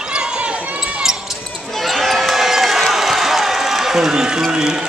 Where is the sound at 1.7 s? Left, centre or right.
Centre.